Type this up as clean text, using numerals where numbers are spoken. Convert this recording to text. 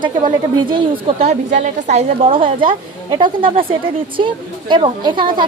এটাকে বলে, এটা ভিজে ইউজ করতে হয়, ভিজালে এটা সাইজে বড় হয়ে যায়। এটাও কিন্তু আমরা সেটে দিচ্ছি। এবং এখানে।